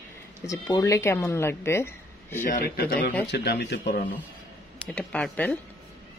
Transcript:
এই যে পরলে কেমন লাগবে সেটা একটু দেখাই। হচ্ছে ডামিতে পরানো, এটা পার্পল।